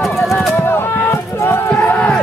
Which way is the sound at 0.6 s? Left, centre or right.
Left.